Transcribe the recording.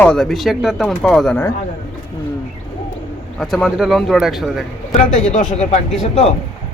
পাওয়া যায়, বেশি একটা তেমন পাওয়া যায় না, হ্যাঁ? আচ্ছা, মাদিটা লন, জোড়াটা একসাথে দেখেন। এই যে দর্শকের পাক দিছে তো।